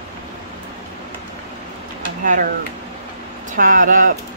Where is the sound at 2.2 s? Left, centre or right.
Right.